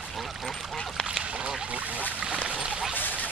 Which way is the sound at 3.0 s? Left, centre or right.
Left.